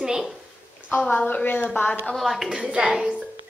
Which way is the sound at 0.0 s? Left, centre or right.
Centre.